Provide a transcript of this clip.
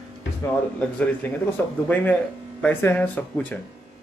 इसमें और लग्जरीज लेंगे। देखो सब दुबई में पैसे हैं, सब कुछ है।